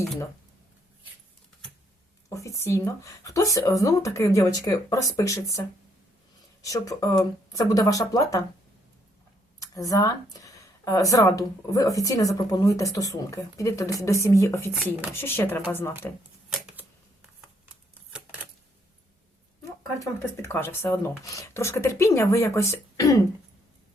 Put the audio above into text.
Офіційно. Хтось, знову таки, дівчатки, розпишеться, щоб це буде ваша плата за зраду. Ви офіційно запропонуєте стосунки. Підете до сім'ї офіційно. Що ще треба знати? Ну, кажуть, вам хтось підкаже все одно. Трошки терпіння, ви якось.